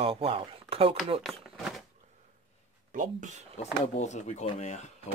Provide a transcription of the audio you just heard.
Oh wow, coconut blobs. Or snowballs as we call them here.